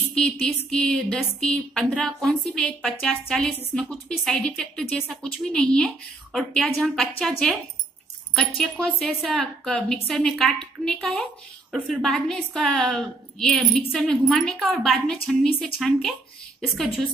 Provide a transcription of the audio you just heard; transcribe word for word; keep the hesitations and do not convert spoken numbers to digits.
की, तीस की, दस की, पंद्रह, कौन सी भी एक, पचास, चालीस, इसमें कुछ भी साइड इफेक्ट जैसा कुछ भी नहीं है। और प्याज यहाँ कच्चा है, कच्चे को जैसा मिक्सर में काटने का है और फिर बाद में इसका ये मिक्सर में घुमाने का और बाद में छन्नी से छान के इसका जूस।